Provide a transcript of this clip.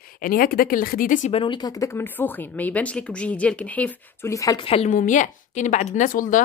يعني هكذاك الخديدات يبانوا لك هكذاك منفوخين، ما يبانش لك الوجه ديالك نحيف، تولي فحالك فحال المومياء. كاين بعض الناس والله.